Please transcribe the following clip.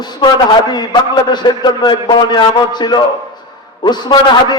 উসমান হাদি বাংলাদেশের জন্য এক বড় নিয়ামত ছিল। উসমান হাদি।